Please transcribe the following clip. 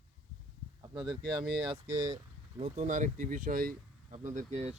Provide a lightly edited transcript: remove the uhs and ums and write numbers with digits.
আপনাদেরকে আমি আজকে নতুন আরেকটি বিষয় আপনাদেরকে।